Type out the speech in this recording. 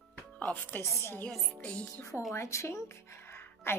of this unit. Thank you for watching. I